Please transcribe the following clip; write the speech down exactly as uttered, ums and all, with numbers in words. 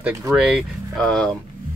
The gray um,